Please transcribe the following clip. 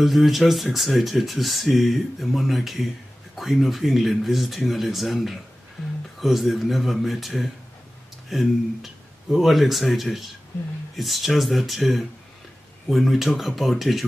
They were just excited to see the monarchy, the Queen of England, visiting Alexandra, because they've never met her, and we're all excited. It's just that when we talk about education,